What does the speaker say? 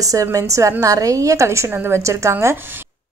Men's வேறு நிறைய collection வந்து வச்சுருக்காங்க.